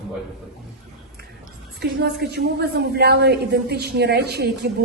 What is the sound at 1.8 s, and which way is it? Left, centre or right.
A woman's voice, right.